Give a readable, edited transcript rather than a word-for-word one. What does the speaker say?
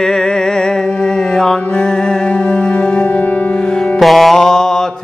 আনে পথ।